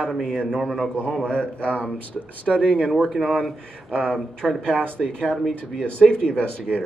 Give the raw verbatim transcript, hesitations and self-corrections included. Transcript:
In Norman, Oklahoma, um, st- studying and working on um, trying to pass the academy to be a safety investigator.